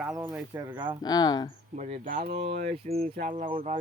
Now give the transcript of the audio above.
డాలో వేసారుగా. మరి డాలో వేసిన చాలా ఉంటా.